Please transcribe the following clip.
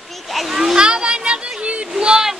Big I have another huge one.